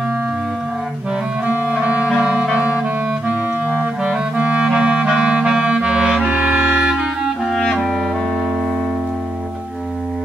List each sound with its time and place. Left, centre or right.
1.4 s music: right
4.0 s clarinet: right
6.2 s music: right